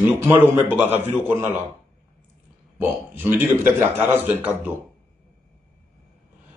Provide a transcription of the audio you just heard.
Ni kuma dɔw mɛn Baba ka vidéo kɔnɔna la. Bon, je me dis que peut-être a tɛ Ras 24 dɔn.